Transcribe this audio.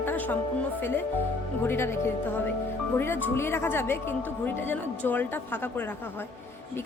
সম্পূর্ণ ফেলে ঘটিটা রেখে দিতে হবে। ঘটিটা ঝুলিয়ে রাখা যাবে, কিন্তু ঘটিটা যেন জলটা ফাঁকা করে রাখা হয়।